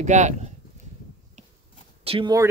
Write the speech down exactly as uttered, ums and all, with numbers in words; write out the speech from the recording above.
Got two more.